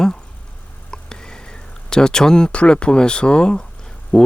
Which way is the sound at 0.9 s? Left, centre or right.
Centre.